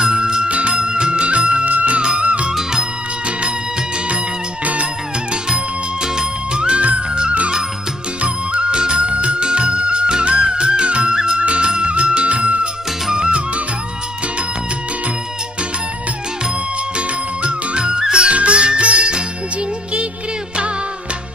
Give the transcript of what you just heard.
जिनकी कृपा।